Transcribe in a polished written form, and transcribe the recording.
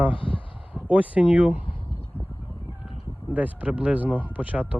Осінню, десь приблизно початок.